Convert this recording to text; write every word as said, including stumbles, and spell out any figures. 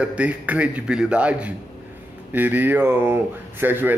Ter credibilidade? Iriam se ajoelhar?